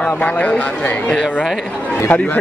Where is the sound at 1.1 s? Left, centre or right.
Centre.